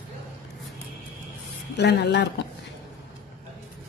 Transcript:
எல்லாம் நல்லாயிருக்கும்.